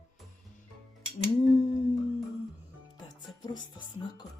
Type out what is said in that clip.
Та це просто смакота.